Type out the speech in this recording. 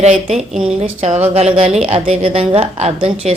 మీరైతే ఇంగ్లీష్ చదవగలగాలి, అదేవిధంగా అర్థం.